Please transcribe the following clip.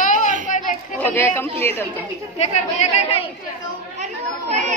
हो गया कंप्लीट अब तो। कर दिया।